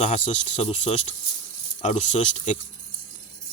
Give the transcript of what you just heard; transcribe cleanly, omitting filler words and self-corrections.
66 67 68.